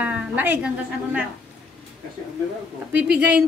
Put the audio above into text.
Laig hanggang ano na. Pipigain.